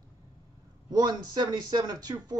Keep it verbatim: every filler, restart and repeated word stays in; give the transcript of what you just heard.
one seventy-seven of two forty.